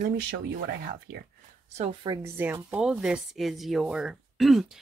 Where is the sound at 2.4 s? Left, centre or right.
Right.